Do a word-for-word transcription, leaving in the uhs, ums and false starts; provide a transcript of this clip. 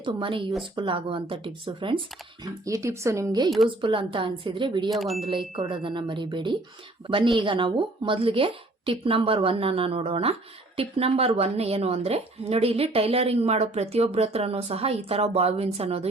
ತುಂಬಾನೇ ಯೂಸ್ಫುಲ್ ಆಗುವಂಥ tips friends. ಈ ಟಿಪ್ಸು ನಿಮಗೆ ಯೂಸ್ಫುಲ್ ಅಂತ ಅನಿಸಿದರೆ ವಿಡಿಯೋಗೆ ಒಂದು ಲೈಕ್ ಕೊಡೋದನ್ನು ಮರಿಬೇಡಿ. ಬನ್ನಿ, ಈಗ ನಾವು ಮೊದಲಿಗೆ tip number one ಅನ್ನು ನೋಡೋಣ. Tip number one ಏನು ಅಂದರೆ, ನೋಡಿ, ಇಲ್ಲಿ ಟೈಲರಿಂಗ್ ಮಾಡೋ ಪ್ರತಿಯೊಬ್ಬರ ಹತ್ರನೂ ಸಹ ಈ ಥರ ಬಾಬಿನ್ಸ್ ಅನ್ನೋದು.